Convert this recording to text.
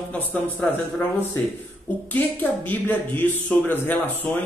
Que nós estamos trazendo para você. O que que a Bíblia diz sobre as relações